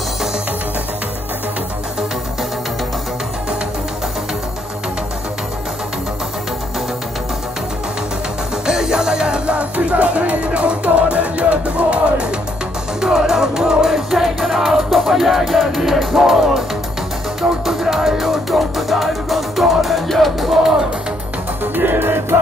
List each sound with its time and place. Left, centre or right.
8.6 s music: centre
13.0 s music: centre
21.7 s music: right